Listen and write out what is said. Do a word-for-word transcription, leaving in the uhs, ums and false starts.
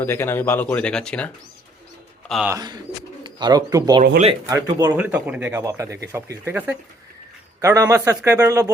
দেখেন, আমি ভালো করে দেখাচ্ছি না। আহ আরো একটু বড় হলে, আর একটু বড় হলে তখনই দেখাবো আপনাদেরকে সবকিছু, ঠিক আছে? কারণ আমার সাবস্ক্রাইবার হলো।